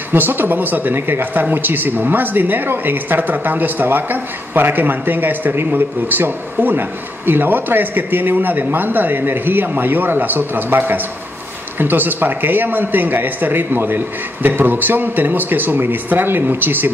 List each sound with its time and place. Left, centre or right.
0.1 s speech: right